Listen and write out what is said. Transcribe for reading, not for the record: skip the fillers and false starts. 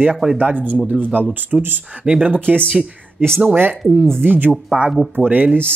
A qualidade dos modelos da Loot Studios. Lembrando que esse não é um vídeo pago por eles.